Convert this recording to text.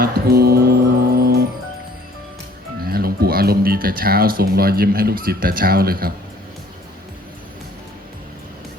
ธุ นะหลวงปู่อารมณ์ดีแต่เช้าส่งรอยยิ้มให้ลูกศิษย์แต่เช้าเลยครับ